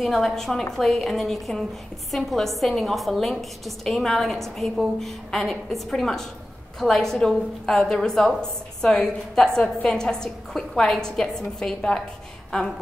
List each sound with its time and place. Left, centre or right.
0.0 s a woman's voice: centre